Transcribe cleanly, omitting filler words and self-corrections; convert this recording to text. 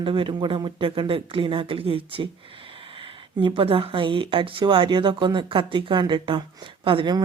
രണ്ടുപേരും കൂടെ മുറ്റൊക്കെ ഉണ്ട് ക്ലീനാക്കൽ കഴിച്ച്. ഇനിയിപ്പോൾ ദാ ഈ അടിച്ച് വാരിയതൊക്കെ ഒന്ന് കത്തിക്കാണ്ട് കേട്ടോ. അപ്പം അതിനും.